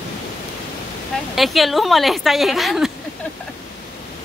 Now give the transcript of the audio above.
Es que el humo le está llegando.